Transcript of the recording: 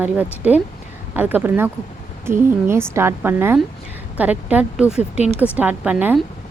மாதிரி வச்சுட்டு அதுக்கப்புறம் தான் குக்கிங்கே ஸ்டார்ட் பண்ணேன். கரெக்டாக 2:15க்கு ஸ்டார்ட் பண்ணேன்.